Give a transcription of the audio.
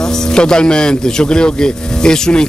Totalmente, yo creo que es una